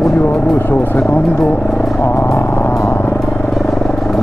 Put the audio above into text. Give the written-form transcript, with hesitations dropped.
りはどうでしょう、セカンド。ああ。